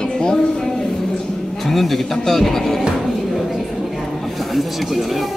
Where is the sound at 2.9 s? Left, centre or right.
Centre.